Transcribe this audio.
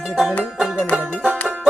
কি জানি কোন গানে লাগি।